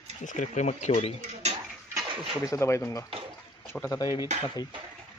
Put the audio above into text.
इसके लिए कोई मक्खी हो रही है, इसको भी से दवाई दूंगा। छोटा सा था ये भी, इतना था ही।